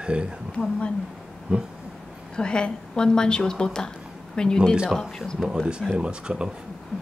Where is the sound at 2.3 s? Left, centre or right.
Centre.